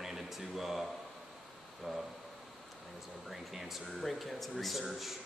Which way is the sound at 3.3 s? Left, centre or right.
Centre.